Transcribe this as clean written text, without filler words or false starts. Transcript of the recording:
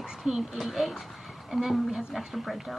1688, and then we had some extra bread dough.